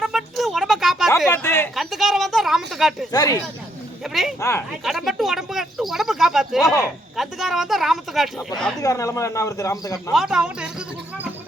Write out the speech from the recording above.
கடன்பட்டு உடம்ப காப்பாத்து. காப்பாத்து. கந்துக்காரன் வந்தா ராமத்தை காட்டு. சரி. எப்படி? ஆ. கடன்பட்டு உடம்பு கட்டு, உடம்பு காப்பாத்து. ஓஹோ. கந்துக்காரன் வந்தா ராமத்தை காட்டு. அப்ப கந்துக்கார நிலைமை என்ன வருது? ராமத்தை காட்டினா ஓட்ட அவங்ககிட்ட இருக்குது கொடுக்குறான், நம்ம.